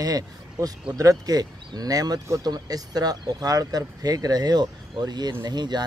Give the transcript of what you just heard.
हैं, उस कुदरत के नेमत को तुम इस तरह उखाड़ कर फेंक रहे हो और ये नहीं जान।